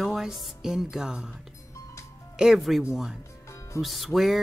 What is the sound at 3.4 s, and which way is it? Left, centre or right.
Music, left.